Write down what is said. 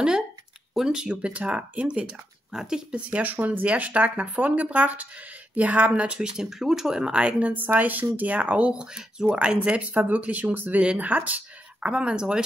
Sonne und Jupiter im Widder. Hatte ich bisher schon sehr stark nach vorn gebracht. Wir haben natürlich den Pluto im eigenen Zeichen, der auch so einen Selbstverwirklichungswillen hat. Aber man sollte